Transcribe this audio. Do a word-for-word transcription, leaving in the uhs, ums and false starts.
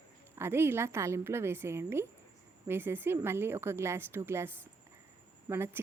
అదే ఇలా తాలింపులో వేసేయండి. వేసేసి మళ్ళీ ఒక glass two glass మన.